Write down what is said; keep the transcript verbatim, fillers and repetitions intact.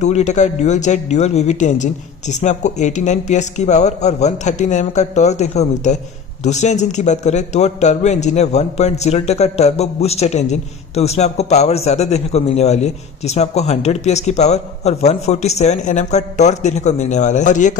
Litre का dual jet dual V V T engine, जिसमें आपको नवासी पी एस की पावर और एक सौ उनतीस एन एम का टॉर्क देखने को मिलता है। दूसरे इंजन की बात करें तो वो टर्बो इंजन है, one point zero litre का turbo boost jet engine, तो उसमें आपको पावर ज़्यादा देखने को मिलने वाली है, जिसमें आपको hundred P S की पावर और एक सौ सैंतालीस एन एम का टॉर्क देखने को मिलने वाला है। और ये।